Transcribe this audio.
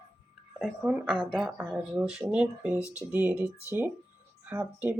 এখন আদা আর রসুনের পেস্ট দিয়ে দিচ্ছি। Half table.